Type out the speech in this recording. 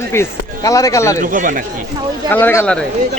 Piece কালারে কালারে। ঢুকাবা নাকি? কালারে কালারে।